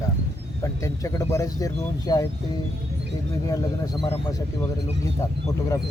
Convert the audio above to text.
पण त्यांच्याकडे बरेच जे ड्रोन्स जे आहेत ते वेगवेगळ्या लग्न समारंभासाठी वगैरे लोक घेतात फोटोग्राफी.